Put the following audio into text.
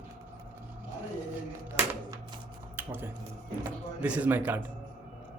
Okay, this is my card.